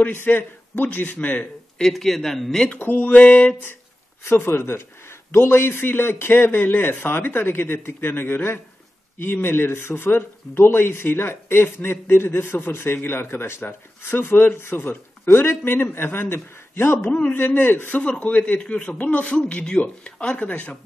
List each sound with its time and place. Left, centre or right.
0.0 s speech: left
1.8 s speech: centre
2.8 s speech: left
4.2 s speech: left